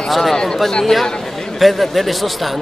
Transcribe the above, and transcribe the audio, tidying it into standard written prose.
E compagnia per delle sostanze.